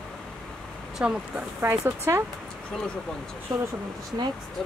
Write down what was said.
চমৎকার। প্রাইস হচ্ছে 1650। 1650। নেক্সট।